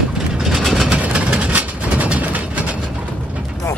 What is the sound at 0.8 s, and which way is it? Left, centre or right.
Vehicle, right.